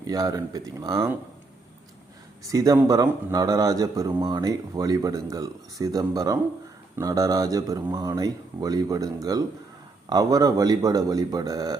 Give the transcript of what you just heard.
யாருன்னு பார்த்தீங்கன்னா, சிதம்பரம் நடராஜ பெருமானை வழிபடுங்கள். சிதம்பரம் நடராஜ பெருமானை வழிபடுங்கள். அவரை வழிபட வழிபட.